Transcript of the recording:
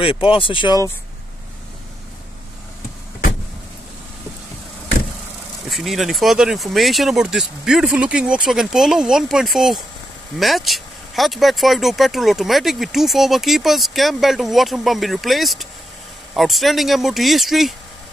Rear parcel shelf. If you need any further information about this beautiful looking Volkswagen Polo 1.4 match hatchback 5-door petrol automatic with two former keepers, cam belt and water pump been replaced, outstanding MOT history.